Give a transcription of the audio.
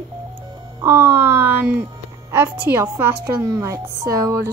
On FTL, faster than light, so we'll just